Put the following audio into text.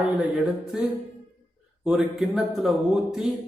ஆயிலை எடுத்து ஒரு கிண்ணத்துல ஊற்றி.